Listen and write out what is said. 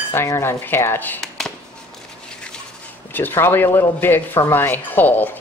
Iron-on patch, which is probably a little big for my hole.